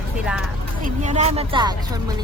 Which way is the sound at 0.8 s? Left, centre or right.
Right.